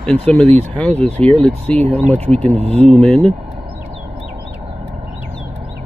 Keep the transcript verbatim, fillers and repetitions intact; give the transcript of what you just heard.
And some of these houses here. Let's see how much we can zoom in.